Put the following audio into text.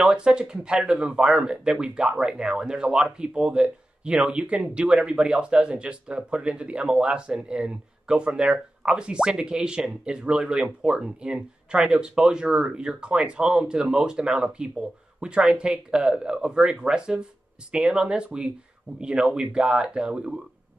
It's such a competitive environment that we've got right now. And there's a lot of people that, you can do what everybody else does and just put it into the MLS and go from there. Obviously, syndication is really, really important in trying to expose your client's home to the most amount of people. We try and take a very aggressive stand on this. We've got